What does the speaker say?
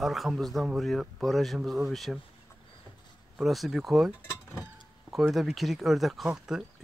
Arkamızdan vuruyor. Barajımız o biçim. Burası bir koy. Koyda bir kirik ördek kalktı.